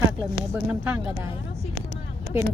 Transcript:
คักแล้วแหมเบิ่งนำทางก็ได้ เป็น